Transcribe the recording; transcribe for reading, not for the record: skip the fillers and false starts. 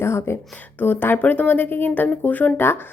হবে। তো তারপরে তোমাদেরকে কিন্তু আমি কুশনটা